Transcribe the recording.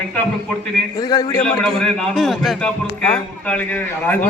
ವೆಂಕಟಾಪುರಕ್ಕೆ ಕೊಡ್ತೀನಿ. ಇಲ್ಲ ಮೇಡಮ್, ನಾನು ವೆಂಕಟಾಪುರಕ್ಕೆ, ಉತ್ತಾಳಿಗೆ, ರಾಯದುರ್ಗ.